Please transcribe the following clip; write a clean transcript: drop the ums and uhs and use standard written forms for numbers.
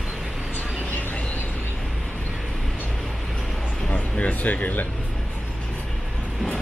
啊，呢個車幾靚。